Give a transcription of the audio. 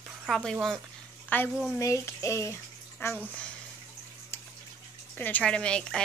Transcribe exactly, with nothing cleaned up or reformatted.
Probably won't. I will make a, I'm gonna try to make, I